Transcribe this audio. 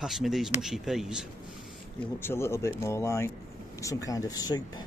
Pass me these mushy peas. It looks a little bit more like some kind of soup.